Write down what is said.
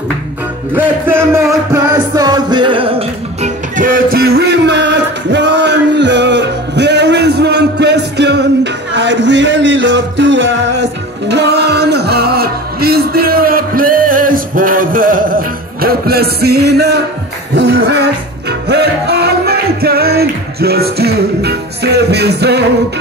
Let them all pass all their dirty remarks. One love. There is one question I'd really love to ask. One heart. Is there a place for the hopeless sinner who has hurt all mankind just to save his own?